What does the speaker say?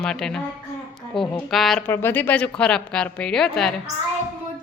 માટેના. ઓહો, કાર પર બધી બાજુ ખરાબ કાર પડી હો તારે. આ એક.